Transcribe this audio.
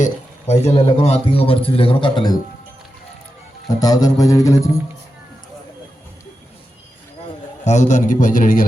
పైసలు లేకనో ఆర్థిక పరిస్థితి లేకనో కట్టలేదు. తాగుతానికి పైసలు ఎడికెళ్ళి వచ్చినాయి? తాగుతానికి పైసలు ఎడికెళ్ళి.